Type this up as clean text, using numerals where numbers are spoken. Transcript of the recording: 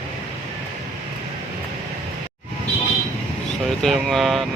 So ito yung